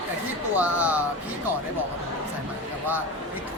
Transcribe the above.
อย่างที่ตัวพี่ก่อนได้บอกกับผมสายไหมแต่ว่ามี